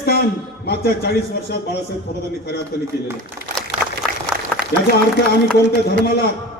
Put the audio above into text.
काम मागच्या 40 वर्षात बाळासाहेब थोरातांनी खऱ्या अर्थाने केलेलं आहे. याचा अर्थ आम्ही कोणत्या धर्माला